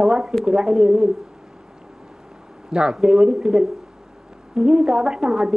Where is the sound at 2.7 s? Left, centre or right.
Centre.